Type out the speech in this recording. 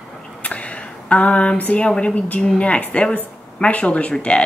So yeah, what did we do next? That was, my shoulders were dead.